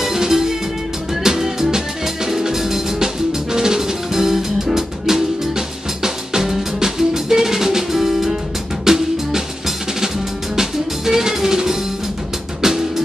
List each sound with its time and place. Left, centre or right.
0.0 s music: centre